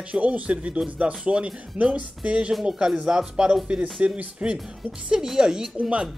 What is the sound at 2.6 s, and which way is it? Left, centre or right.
Speech, right.